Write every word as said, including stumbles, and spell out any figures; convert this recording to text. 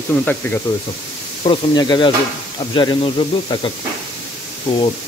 Он так приготовится. Просто у меня говяжий обжаренный уже был, так как по.